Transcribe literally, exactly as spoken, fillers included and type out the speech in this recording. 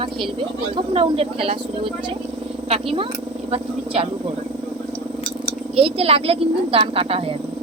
খেলবে। প্রথম রাউন্ডের খেলা শুরু হচ্ছে। কাকিমা, এবার তুমি চালু করো। এইতে লাগলে কিন্তু দান কাটা হয়ে যাবে।